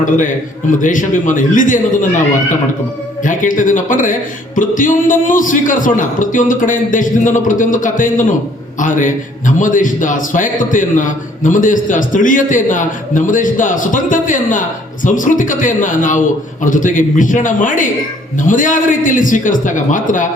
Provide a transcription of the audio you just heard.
ಮಾಡಿದ್ರೆ ನಮ್ಮ ದೇಶಾಭಿಮಾನ ಎಲ್ಲಿದೆ ಅನ್ನೋದನ್ನ ನಾವು ಅರ್ಥ ಮಾಡ್ಕೋಬೇಕು. ಯಾಕೆ ಹೇಳ್ತಾ ಇದ್ದೀನಪ್ಪ ಅಂದ್ರೆ, ಪ್ರತಿಯೊಂದನ್ನು ಸ್ವೀಕರಿಸೋಣ, ಪ್ರತಿಯೊಂದು ಕಡೆ ದೇಶದಿಂದನೂ, ಪ್ರತಿಯೊಂದು ಕಥೆಯಿಂದನೂ. ಆದರೆ ನಮ್ಮ ದೇಶದ ಸ್ವಾಯತ್ತತೆಯನ್ನು, ನಮ್ಮ ದೇಶದ ಸ್ಥಳೀಯತೆಯನ್ನು, ನಮ್ಮ ದೇಶದ ಸ್ವತಂತ್ರತೆಯನ್ನು, ಸಾಂಸ್ಕೃತಿಕತೆಯನ್ನು ನಾವು ಅದ್ರ ಜೊತೆಗೆ ಮಿಶ್ರಣ ಮಾಡಿ ನಮ್ಮದೇ ಆದ ರೀತಿಯಲ್ಲಿ ಸ್ವೀಕರಿಸಿದಾಗ ಮಾತ್ರ.